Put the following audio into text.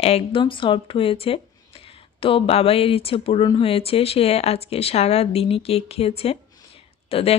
একদম সফট হয়েছে। তো বাবাইয়ের ইচ্ছে পূরণ হয়েছে, সে আজকে সারা দিনই কেক খেয়েছে। তো।